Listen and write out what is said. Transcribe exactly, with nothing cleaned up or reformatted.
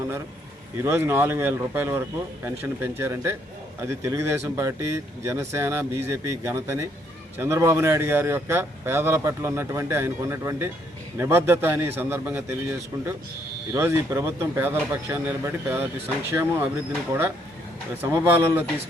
ఉన్నారు. ఈరోజు నాలుగు వేల రూపాయల వరకు పెన్షన్ పెంచారంటే అది తెలుగుదేశం పార్టీ, జనసేన, బీజేపీ ఘనతని, చంద్రబాబు నాయుడు గారి యొక్క పేదల పట్ల ఉన్నటువంటి ఆయనకు ఉన్నటువంటి నిబద్ధత అని ఈ సందర్భంగా తెలియజేసుకుంటూ, ఈరోజు ఈ ప్రభుత్వం పేదల పక్షాన్ని నిలబడి పేద సంక్షేమం, అభివృద్ధిని కూడా సమపాలనలో తీసుకు.